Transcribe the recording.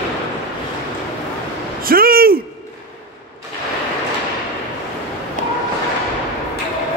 Shoot!